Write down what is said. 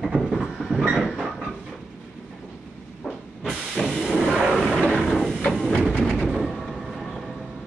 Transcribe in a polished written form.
(no speech)